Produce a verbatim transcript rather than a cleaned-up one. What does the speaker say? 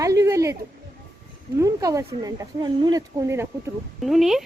వాల్యూవే లేదు. నూనె కావాల్సిందంట. చూడండి, నూనె ఎత్తుకుంది నా కూతురు. నూనె.